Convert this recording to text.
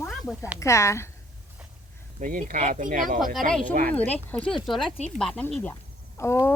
บ่สั่น ค่ะ ได้ยินข่าวแต่แม่บอก ข่อยก็ได้ซุมือเด้ข่อยซื้อตัวละ10 บาทน้ำอีเดียว โอ้